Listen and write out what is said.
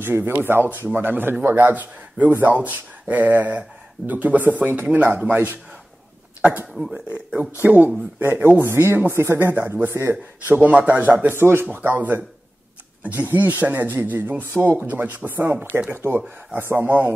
De ver os autos, de mandar meus advogados ver os autos do que você foi incriminado. Mas aqui, o que eu vi, não sei se é verdade. Você chegou a matar já pessoas por causa de rixa, né, de um soco, de uma discussão, porque apertou a sua mão.